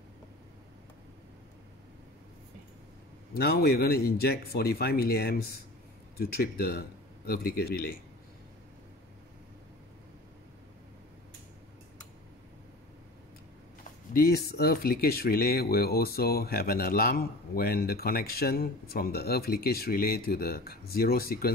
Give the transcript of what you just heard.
Now we're going to inject 45 milliamps to trip the earth leakage relay. This earth leakage relay will also have an alarm when the connection from the earth leakage relay to the zero sequence.